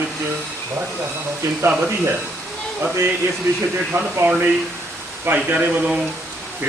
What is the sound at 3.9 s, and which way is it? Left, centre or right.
Speech, right.